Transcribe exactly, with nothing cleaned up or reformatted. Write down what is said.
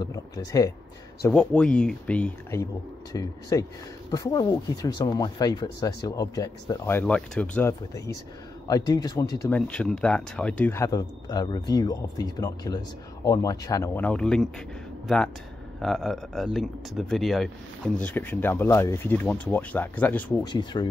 The binoculars here. So what will you be able to see? Before I walk you through some of my favourite celestial objects that I like to observe with these, I do just wanted to mention that I do have a, a review of these binoculars on my channel, and I would link that uh, a, a link to the video in the description down below if you did want to watch that, because that just walks you through.